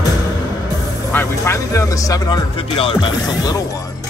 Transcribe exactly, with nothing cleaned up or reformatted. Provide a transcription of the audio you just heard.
All right, we finally did on the seven hundred fifty dollar bet. It's a little one.